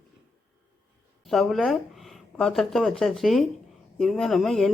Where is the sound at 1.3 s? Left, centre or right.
Centre.